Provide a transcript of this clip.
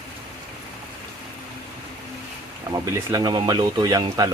Mabilis lang naman maluto yung talong.